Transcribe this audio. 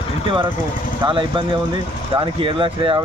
ఇంటి వరకు చాలా ఇబ్బందిగా ఉంది. దానికి 7,50,000.